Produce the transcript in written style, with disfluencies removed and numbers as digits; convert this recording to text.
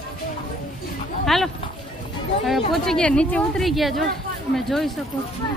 હાલો, હવે પહોંચી ગયા, નીચે ઉતરી ગયા. જો તમે જોઈ શકો.